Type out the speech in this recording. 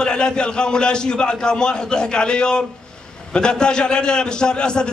طلع لا في الغام ولا شيء، وبعد كم واحد ضحك عليهم. بدها تراجع لنا بشار الأسد.